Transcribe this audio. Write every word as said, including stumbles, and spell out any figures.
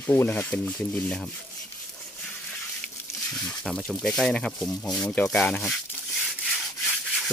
ปูนนะครับ เป็นพื้นดินนะครับ ตามมาชมใกล้ๆนะครับ ผมของน้องจอกานะครับ